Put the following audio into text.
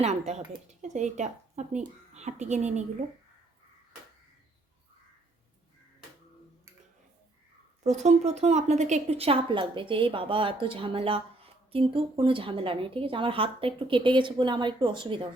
আনতে হবে, ঠিক আছে? এইটা আপনি হাঁটিয়ে নিন এগুলো। প্রথম প্রথম আপনাদেরকে একটু চাপ লাগবে যে এই বাবা এত ঝামেলা, কিন্তু কোনো ঝামেলা নেই, ঠিক আছে? আমার হাতটা একটু কেটে গেছে বলে আমার একটু অসুবিধা।